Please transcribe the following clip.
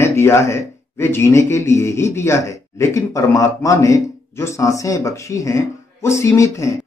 दिया है वे जीने के लिए ही दिया है, लेकिन परमात्मा ने जो सांसें बख्शी हैं वो सीमित हैं।